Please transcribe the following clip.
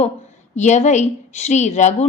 எவை ஸ்ரீ ரகு.